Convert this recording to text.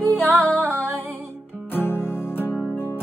Beyond.